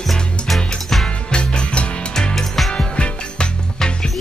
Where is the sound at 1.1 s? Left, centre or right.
Left.